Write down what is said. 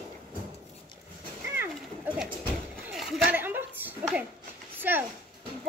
Okay, we got it unboxed. Okay, so.